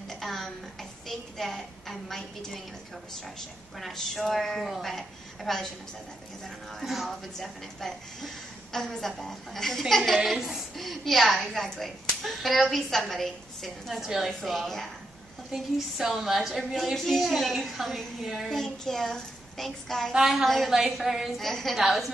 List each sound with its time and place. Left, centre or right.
0.2 s a sound: centre
3.7 s a woman's voice: centre
6.8 s a woman's voice: centre
10.3 s a woman's voice: centre
10.8 s a woman's voice: centre
15.5 s a woman's voice: centre
20.1 s a woman's voice: centre
20.4 s a woman's voice: centre
20.7 s a woman's voice: centre
21.4 s a woman's voice: centre
21.7 s a woman's voice: centre